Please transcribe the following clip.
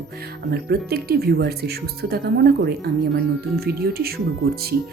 আমার প্রত্যেকটি ভিউয়ার্সের সুস্থতা কামনা করে আমি আমার নতুন ভিডিওটি শুরু করছি।